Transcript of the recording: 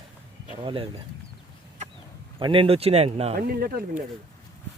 పర్వాలేదులే. 12 వచ్చినాయంటున్నా. 12 లీటర్లు పిండాడు.